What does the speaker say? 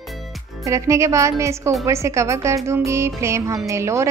रखने के बाद मैं इसको ऊपर से कवर कर दूंगी। फ्लेम हमने लो।